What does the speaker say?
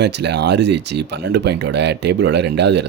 மேட்ச்சில் 6 ஜெயிச்சு 12 பாயிண்டோட டேபிளோட ரெண்டாவது.